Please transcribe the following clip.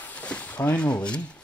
Finally.